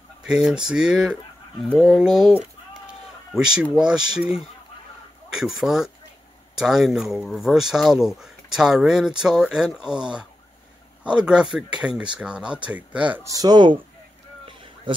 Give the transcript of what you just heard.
Pansear, Morlo, Wishiwashi, Cufant, Dino, Reverse Holo, Tyranitar, and holographic Kangaskhan. I'll take that. So that's